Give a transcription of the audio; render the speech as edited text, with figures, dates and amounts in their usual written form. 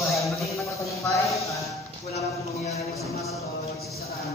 Ay maging matagumpay at wala pong mangyari masama sa bawat isa sa amin.